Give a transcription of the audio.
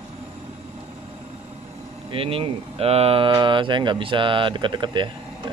Ini saya nggak bisa dekat-dekat ya.